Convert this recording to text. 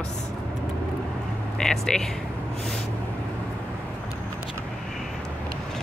Nasty.